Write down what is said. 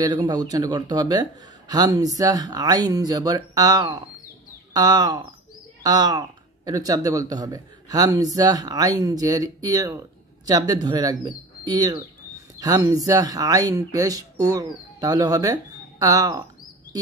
এরকমভাবে উচ্চারণ করতে হবে। হামজা আইন জবর আ আ আ, একটু চাপ দিয়ে বলতে হবে। হামজা আইন জের ই, চাপ দিয়ে ধরে রাখবেন ই। হামজা আইন পেশ উ, তাহলে হবে আ।